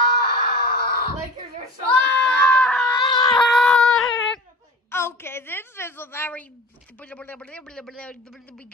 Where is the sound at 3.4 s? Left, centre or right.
Centre.